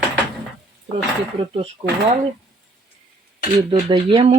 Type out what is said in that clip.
Трошки протушкували і додаємо.